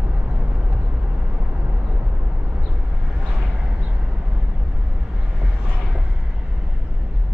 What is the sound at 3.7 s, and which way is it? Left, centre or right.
Vehicle, right.